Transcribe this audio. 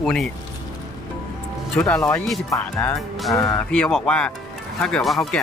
อูนิ ชุดละ120 บาทนะพี่เขาบอกว่าถ้าเกิดว่าเขาแกะ